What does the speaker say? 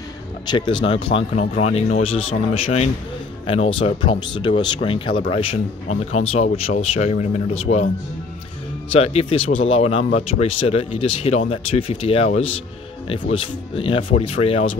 Check there's no clunking or grinding noises on the machine, and also it prompts to do a screen calibration on the console, which I'll show you in a minute as well. So if this was a lower number, to reset it, you just hit on that 250 hours. If it was 43 hours.